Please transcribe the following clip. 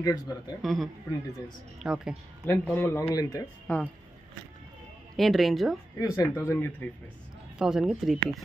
ಪ್ರಿಂಟೆಡ್ಸ್ ಬರುತ್ತೆ. ಹ್ಞೂ ಹ್ಞೂ Print designs. Length normal long length. ಹಾಂ, ಏನು ರೇಂಜು? ಇದು ಸೇಮ್ 1000ಗೆ 3 ಪೀಸ್. 1000ಗೆ 3 ಪೀಸ್.